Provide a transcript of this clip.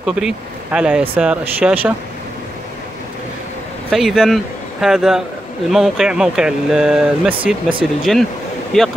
كوبري على يسار الشاشة. فإذا هذا الموقع، موقع المسجد، مسجد الجن، يقع.